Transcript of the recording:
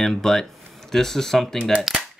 But this is something that